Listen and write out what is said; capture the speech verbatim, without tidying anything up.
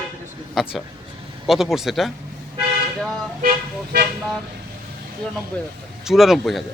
আচ্ছা, কত পড়ছে এটা? এটা পড়ছে আপনার চুরানব্বই হাজার টাকা। চুরানব্বই হাজার।